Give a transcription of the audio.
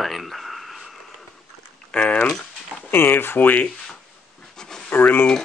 And if we remove